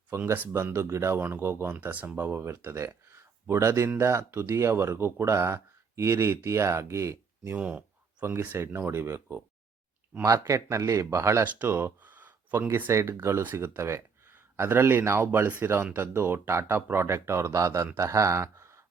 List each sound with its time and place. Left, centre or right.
0.1 s speech: right
1.1 s speech: right
7.5 s speech: centre; by 9.4 s right
10.2 s speech: right; by 16.0 s centre
16.1 s speech: right